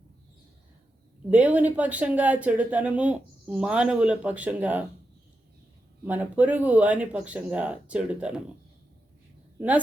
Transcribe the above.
దేవుని పక్షంగా చెడుతనము, మానవుల పక్షంగా, మన పొరుగు వాని పక్షంగా చెడుతనము.